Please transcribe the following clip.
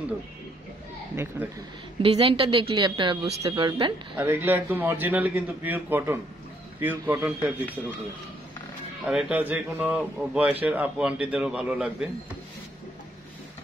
দেখুন ডিজাইনটা দেখলে আপনারা বুঝতে পারবেন। আর এগুলো একদম অরিজিনালি কিন্তু pure cotton, pure cotton ফেব্রিক্সের উপরে। আর এটা যে কোনো বয়সের আপু আন্টিদেরও ভালো লাগবে।